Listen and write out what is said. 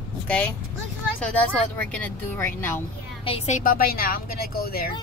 Okay? So that's what we're gonna do right now. Yeah. Hey, say bye-bye now. I'm gonna go there.